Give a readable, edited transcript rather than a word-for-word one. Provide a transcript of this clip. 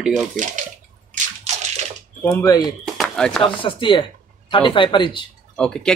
ठीक है, okay. Combo है ये। अच्छा। सबसे सस्ती है, 35 पर ईच। ओके, क्या?